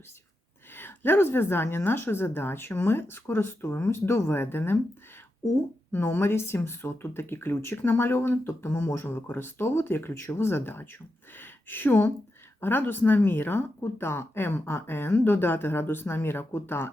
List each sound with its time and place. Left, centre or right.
0.7 s speech: left
5.9 s speech: left